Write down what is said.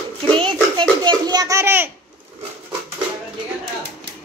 Chris, इसे भी देख लिया करे।